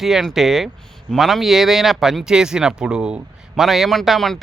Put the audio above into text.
అంటే మనం ఏదైనా పని చేసినప్పుడు మనం ఏమంటామంటే.